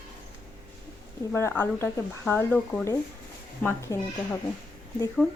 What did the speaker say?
এবার আলুটাকে ভালো করে মাখিয়ে নিতে হবে। দেখুন।